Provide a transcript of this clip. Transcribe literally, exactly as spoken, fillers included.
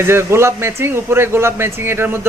এই যে গোলাপ ম্যাচিং, উপরে গোলাপ ম্যাচিং, এটার মধ্যে।